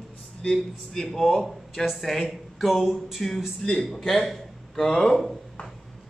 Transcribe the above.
Sleep, sleep, or just say go to sleep, okay? Go.